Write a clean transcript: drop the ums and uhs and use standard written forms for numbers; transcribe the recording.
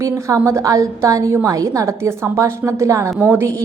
Bin Hamad Al താനിയുമായി നടത്തിയ സംഭാഷണത്തിലാണ് മോദി.